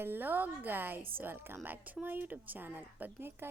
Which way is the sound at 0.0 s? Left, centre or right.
Centre.